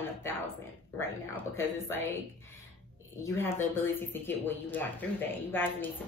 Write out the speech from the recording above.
1,000 right now, because it's like you have the ability to get what you want through that. You guys need to